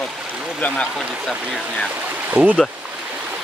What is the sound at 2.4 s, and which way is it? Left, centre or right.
Speech, right.